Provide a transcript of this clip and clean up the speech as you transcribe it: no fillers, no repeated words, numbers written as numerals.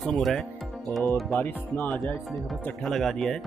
मौसम हो रहा है और बारिश ना आ जाए इसलिए यहाँ पर चट्ठा लगा दिया है।